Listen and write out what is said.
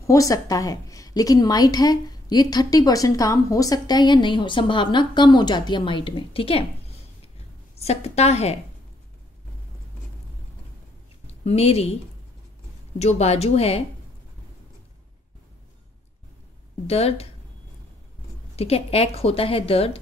हो सकता है, लेकिन माइट है ये 30% काम हो सकता है या नहीं हो, संभावना कम हो जाती है माइट में, ठीक है। सकता है मेरी जो बाजू है दर्द, ठीक है, एक होता है दर्द।